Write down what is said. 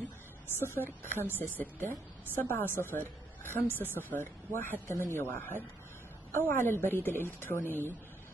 0567050181، أو على البريد الإلكتروني.